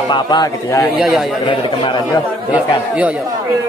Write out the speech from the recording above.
Apa-apa gitu ya. Iya. Dari kemarin, yuk, jelaskan. Iya.